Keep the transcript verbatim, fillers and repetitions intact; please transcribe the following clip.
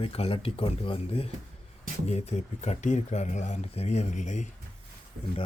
கழட்டி கொண்டு வந்து இங்கே திருப்பி கட்டியிருக்கிறார்களா என்று தெரியவில்லை.